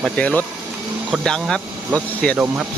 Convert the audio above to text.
มาเจอรถ คนดังครับ รถเสียดมครับ